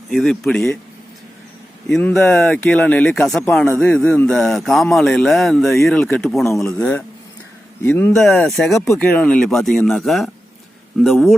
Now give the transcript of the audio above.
இது இப்படி. இந்த கீழநெல்லி கசப்பானது. இது இந்த காமாலையில் இந்த ஈரல் கெட்டு போனவங்களுக்கு. இந்த சிகப்பு கீழநெல்லி பார்த்தீங்கன்னாக்கா இந்த